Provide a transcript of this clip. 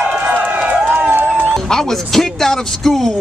I was kicked out of school.